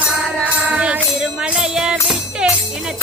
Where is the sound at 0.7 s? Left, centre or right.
Centre.